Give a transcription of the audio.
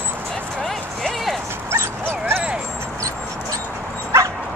That's right. Yeah. All right.